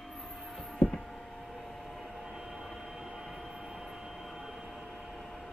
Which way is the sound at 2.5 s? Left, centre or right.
Centre.